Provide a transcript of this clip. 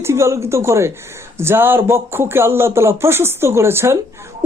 পৃথিবী আলোকিত করে, যার বক্ষকে আল্লাহ তাআলা প্রশস্ত করেছেন।